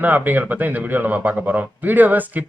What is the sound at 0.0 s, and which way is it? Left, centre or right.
A man's voice, right.